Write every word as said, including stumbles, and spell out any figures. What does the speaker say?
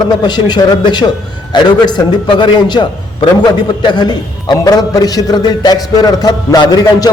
पश्चिम शहराध्यक्ष ॲडव्होकेट संदीप पगार यांच्या प्रमुख आधिपत्याखाली अंबरनाथ परिक्षेत्रातील टॅक्स पेयर अर्थात नागरिकांच्या.